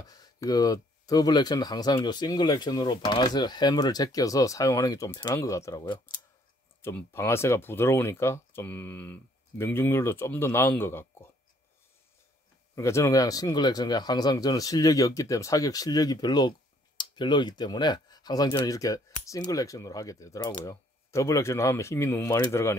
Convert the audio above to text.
이거 더블 액션 항상 요 싱글 액션으로 방아쇠 해머를 제껴서 사용하는 게 좀 편한 것 같더라고요. 좀 방아쇠가 부드러우니까 좀 명중률도 좀 더 나은 것 같고. 그러니까 저는 그냥 싱글 액션, 그냥 항상 저는 실력이 없기 때문에, 사격 실력이 별로이기 때문에 항상 저는 이렇게 싱글 액션으로 하게 되더라고요. 더블 액션으로 하면 힘이 너무 많이 들어가니까.